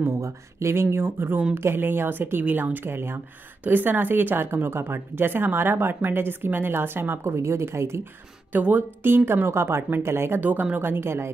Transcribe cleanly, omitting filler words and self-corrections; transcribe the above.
होगा, living room कह लें या उसे टीवी लाउंज कह लें आप। तो इस तरह से ये 4 कमरों का अपार्टमेंट। जैसे हमारा अपार्टमेंट है जिसकी मैंने लास्ट टाइम आपको वीडियो दिखाई थी, तो वो 3 कमरों का अपार्टमेंट कहलाएगा, 2 कमरों का नहीं कहलाएगा।